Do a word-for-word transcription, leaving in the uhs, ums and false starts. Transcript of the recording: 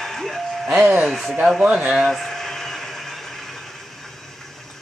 Yes. And she got one half.